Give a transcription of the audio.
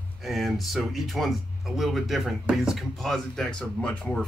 And so each one's a little bit different. These composite decks are much more